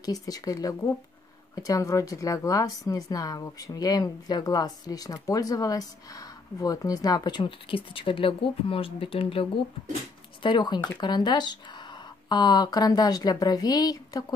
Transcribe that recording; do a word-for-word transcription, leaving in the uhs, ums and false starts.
Кисточкой для губ. Хотя он вроде для глаз, не знаю, в общем, я им для глаз лично пользовалась. Вот, не знаю, почему тут кисточка для губ, может быть, он для губ. Старехонький карандаш. А карандаш для бровей такой.